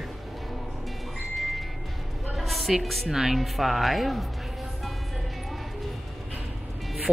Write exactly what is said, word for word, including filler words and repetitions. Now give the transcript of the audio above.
six nine five.